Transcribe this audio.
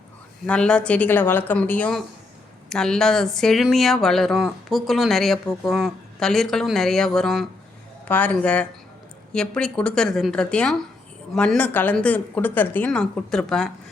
நல்லா செடிகளை வளர்க்க முடியும். நல்லா செழுமையாக வளரும். பூக்களும் நிறையா பூக்கும், தளிர்களும் நிறையா வரும். பாருங்கள், எப்படி கொடுக்கறதுன்றதையும் மண் கலந்து கொடுக்கறதையும் நான் கொடுத்துருப்பேன்.